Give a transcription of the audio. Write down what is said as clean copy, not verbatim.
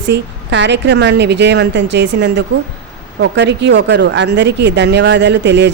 కార్యక్రమాన్ని విజయవంతం చేసినందుకు ఒకరికి ఒకరు అందరికీ ధన్యవాదాలు తెలియజేశారు.